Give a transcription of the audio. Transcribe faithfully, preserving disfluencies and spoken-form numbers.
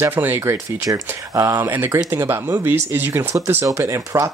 Definitely a great feature. Um, and the great thing about movies is you can flip this open and prop